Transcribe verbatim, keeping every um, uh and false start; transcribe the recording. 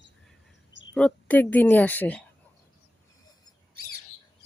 প্রত্যেক দিনই আসে।